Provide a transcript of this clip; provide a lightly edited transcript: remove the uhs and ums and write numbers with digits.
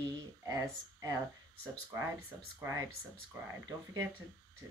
Subscribe, subscribe, subscribe. Don't forget to